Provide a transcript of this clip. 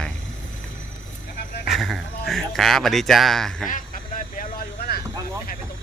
ครับสวัสดีจ้า ครับเลยเปียวรออยู่กันน่ะ